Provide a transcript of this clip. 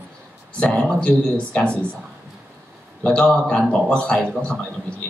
แสงมันคือการสื่อสาร แล้วก็การบอกว่าใครจะต้องทำอะไรบนเวที